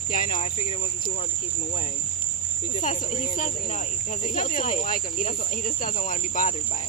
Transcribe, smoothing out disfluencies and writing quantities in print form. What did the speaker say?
Yeah, I know. I figured it wasn't too hard to keep him away. He says no, because he'll tell you like him. He just doesn't want to be bothered by